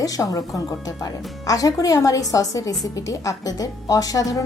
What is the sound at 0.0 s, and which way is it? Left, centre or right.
A woman's voice, left.